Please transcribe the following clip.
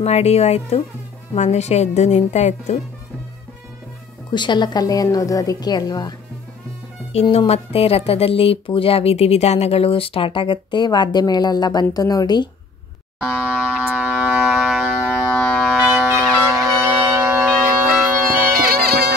ಮಾಡಿಯೂ ಆಯಿತು, ಮನುಷ್ಯ ಎದ್ದು ನಿಂತಾಯಿತ್ತು. ಕುಶಲಕಲೆ ಅನ್ನೋದು ಅದಕ್ಕೆ ಅಲ್ವಾ. ಇನ್ನು ಮತ್ತೆ ರಥದಲ್ಲಿ ಪೂಜಾ ವಿಧಿವಿಧಾನಗಳು ಸ್ಟಾರ್ಟ್ ಆಗುತ್ತೆ. ವಾದ್ಯ ಮೇಳ ಎಲ್ಲ ಬಂತು ನೋಡಿ.